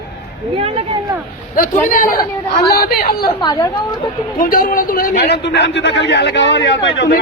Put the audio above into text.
मी आणलं का यांना? नाही, तुम्ही नाही आणलं. आणलं आम्ही आणलं. माझ्यावर का ओरडता तुम्ही? तुमच्यावर ओरडतो नाही मी. मॅडम, तुम्ही आमची दखल घ्यायला गावावर यायला पाहिजे होतं.